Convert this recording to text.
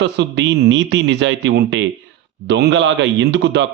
చిత్తశుద్ధి, నీతి నిజాయితీ ఉంటే దొంగలాగా ఎందుకు?